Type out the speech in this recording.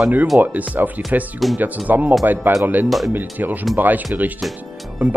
Manöver ist auf die Festigung der Zusammenarbeit beider Länder im militärischen Bereich gerichtet und